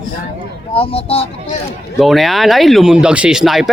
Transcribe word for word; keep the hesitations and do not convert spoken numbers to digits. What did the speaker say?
Go na yan. Ay, lumundag si Sniper.